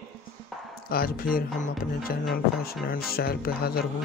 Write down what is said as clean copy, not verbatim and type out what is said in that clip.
आज फिर हम अपने channel fashion and style पे हाज़िर हुए।